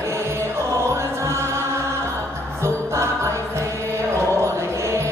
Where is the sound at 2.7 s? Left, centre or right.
Right.